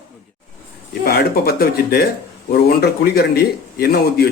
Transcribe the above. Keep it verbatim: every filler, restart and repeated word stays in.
இப்போ அடுப்பை பற்ற வச்சுட்டு ஒரு ஒன்றரை குழிக்கரண்டி எண்ணெய் ஊற்றி.